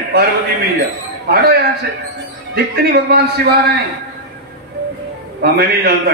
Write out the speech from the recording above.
पार्वती मैया, हटो यहां से, दिखते नहीं भगवान शिव आ रहे हैं। मैं नहीं जानता।